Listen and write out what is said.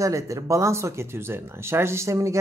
Aletleri balans soketi üzerinden şarj işlemini